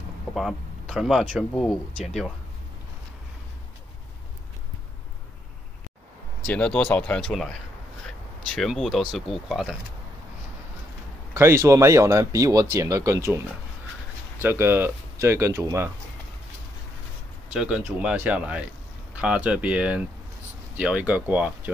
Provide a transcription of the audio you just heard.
我把藤蔓全部剪掉了，剪了多少藤出来？全部都是孤瓜藤，可以说没有人比我剪得更重了。这根竹蔓，这根竹蔓下来，它这边有一个瓜，就。